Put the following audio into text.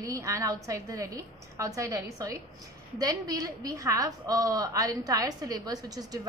And outside Delhi, sorry. Then we have our entire syllabus, which is divided.